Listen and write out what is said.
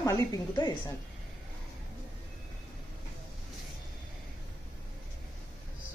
మళ్ళీ పింక్తో వేసాను.